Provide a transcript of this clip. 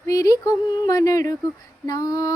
విరికొమ్మ నడుగు నా.